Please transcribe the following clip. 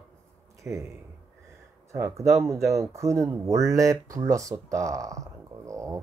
오케이. 자, 그 다음 문장은 그는 원래 불렀었다 라는 걸로.